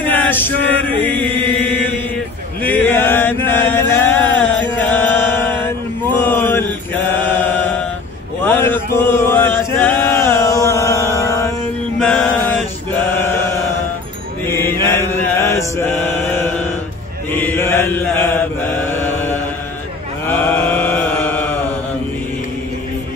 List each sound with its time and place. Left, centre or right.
0.0 s chant: centre
6.1 s mantra: centre
8.5 s chant: centre
14.4 s chant: centre
20.2 s mantra: centre